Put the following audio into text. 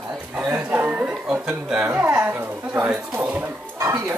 Yeah. Up and down. Yeah. Oh, right. Here.